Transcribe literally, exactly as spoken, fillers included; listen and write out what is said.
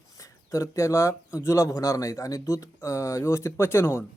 तर त्याला जुलाब होणार नाहीत आणि दूध अ, व्यवस्थित पचन होऊन.